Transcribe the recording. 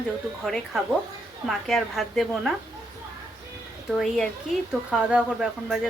যেহেতু ঘরে খাবো, মাকে আর ভাত দেবো না। তো এই আর কি, তো খাওয়া দাওয়া করবো। এখন বাজে।